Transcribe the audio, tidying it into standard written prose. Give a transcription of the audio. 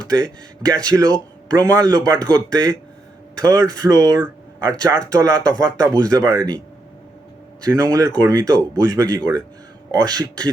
গেছিল প্রমাণ লোপাট করতে, থার্ড ফ্লোর আর চারতলা তফাৎটা বুঝতে পারেনি। তৃণমূলের কর্মী তো বুঝবে কি করে, অশিক্ষিত।